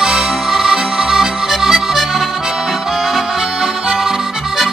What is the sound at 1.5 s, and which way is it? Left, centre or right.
Accordion, centre.